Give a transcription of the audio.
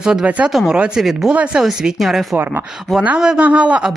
1920 році відбулася освітня реформа. Вона вимагала, аби